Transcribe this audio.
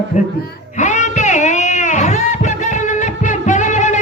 ಹೇಳ್ತಿ. ಹೌದು. ಅದೇ ಪ್ರಕಾರ ನನ್ನಪ್ಪ ಪದಮಗೊಂಡ.